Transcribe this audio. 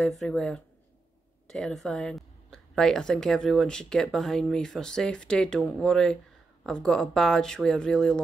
Everywhere. Terrifying. Right, I think everyone should get behind me for safety. Don't worry, I've got a badge with a really long